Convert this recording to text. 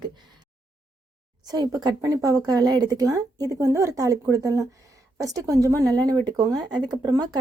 So இப்போ cut பண்ணி பாவக்காயெல்லாம் எடுத்துக்கலாம். இதுக்கு வந்து ஒரு தாளிப்பு கொடுத்துடலாம். ஃபஸ்ட்டு கொஞ்சமாக நல்லெண்ணெய் விட்டுக்கோங்க. அதுக்கப்புறமா.